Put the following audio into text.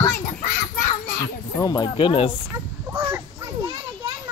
Oh my goodness. Again.